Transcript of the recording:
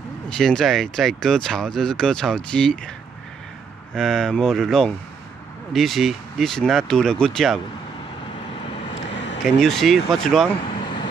现在在割草，这是割草机。Mow the lawn. This is not do the good job. Can you see what's wrong?